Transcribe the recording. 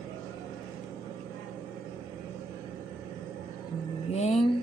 Muy bien.